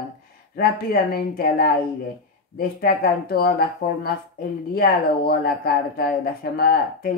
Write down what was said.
Rápidamente al aire. Destaca en todas las formas el diálogo a la carta de la llamada.